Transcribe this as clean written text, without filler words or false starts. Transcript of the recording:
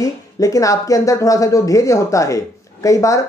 लेकिन आपके अंदर थोड़ा सा जो धैर्य होता है, कई बार।